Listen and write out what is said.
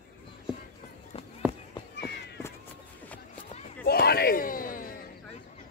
Boleh.